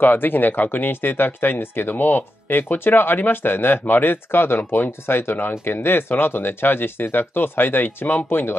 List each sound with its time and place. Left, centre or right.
0.0 s speech: left